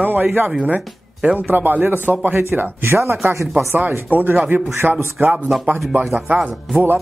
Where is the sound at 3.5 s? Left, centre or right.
Right.